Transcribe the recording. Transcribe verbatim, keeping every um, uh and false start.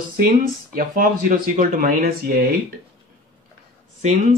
Since f of zero is equal to minus eight, since.